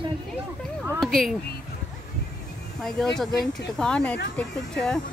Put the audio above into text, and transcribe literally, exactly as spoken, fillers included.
Okay. My girls are going to the corner to take picture.